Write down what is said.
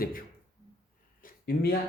대표. 윤미야.